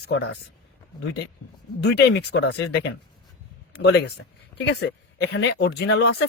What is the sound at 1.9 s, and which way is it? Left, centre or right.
Speech, left.